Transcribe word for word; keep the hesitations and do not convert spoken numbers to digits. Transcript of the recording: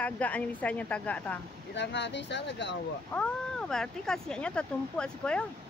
Tagaknya bisanya tagak ta. Di tengah tu bisa tagak awak. Oh, berarti kasiaknya tertumpuk siko ya.